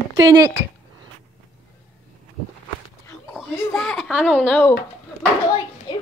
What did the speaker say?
Infinite. How cool is that? I don't know. Was it like?